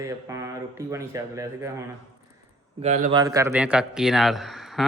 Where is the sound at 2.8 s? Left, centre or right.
Centre.